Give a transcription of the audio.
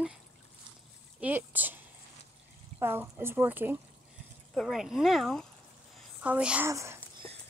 It, well, is working. But right now, all we have